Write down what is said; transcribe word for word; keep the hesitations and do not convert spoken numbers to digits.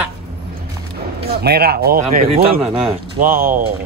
Merah, oke. Hampir hitam lah, nah. Wow.